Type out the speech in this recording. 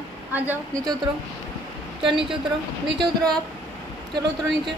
आ जाओ, नीचे उतरो, चलो नीचे उतरो, नीचे उतरो आप, चलो उतरो नीचे।